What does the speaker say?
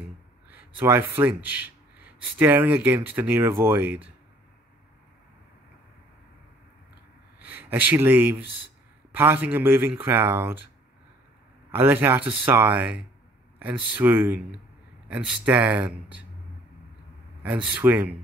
So I flinch, staring again into the nearer void. As she leaves, passing a moving crowd, I let out a sigh and swoon and stand and swim.